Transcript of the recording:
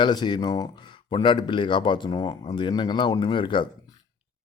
வேலை செய்யணும், பொண்டாட்டி பிள்ளையை காப்பாற்றணும், அந்த எண்ணங்கள்லாம் ஒன்றுமே இருக்காது.